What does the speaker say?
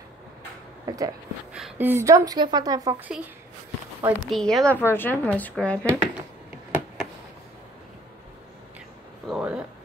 Right there. This is Jump Scare Funtime Foxy. Like the other version, let's grab him. Lower that.